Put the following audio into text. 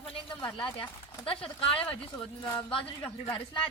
पण एकदम भरला त्या. तशात काळ्या भाजीसोबत बाजरीची भाकरी भारीच लागते.